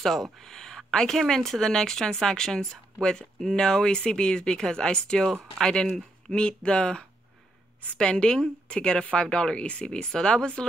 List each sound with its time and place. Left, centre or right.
0.0 s speech: centre